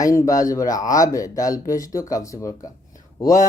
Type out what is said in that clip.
আইন বা জবর আবে, দাল পেশ দু, কাফ জবর কা। ওয়া।